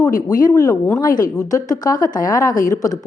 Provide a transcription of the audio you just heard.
உயிர் உள்ள ஓநாய்கள் யுத்தத்துக்காக தயாராக இருப்பது.